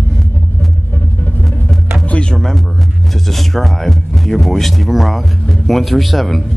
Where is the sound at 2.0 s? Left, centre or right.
Left.